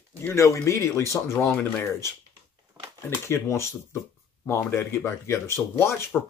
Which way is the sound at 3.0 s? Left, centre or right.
Left.